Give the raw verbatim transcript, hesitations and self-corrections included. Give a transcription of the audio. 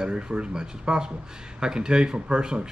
Battery for as much as possible. I can tell you from personal